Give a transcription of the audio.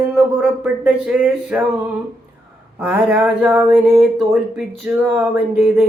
നിന്ന് പുറപ്പെട്ട ശേഷം ആ രാജാവിനെ തോൽപ്പിച്ച് അവന്റെ.